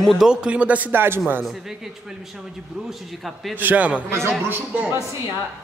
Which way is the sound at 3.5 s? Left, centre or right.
Right.